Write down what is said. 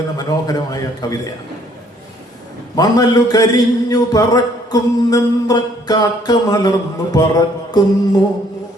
മനോഹരമായ കവിതയാണ്. മണലു കരിഞ്ഞു പറക്കുന്നെത്ര കാക്ക മലർന്നു പറക്കുന്നു.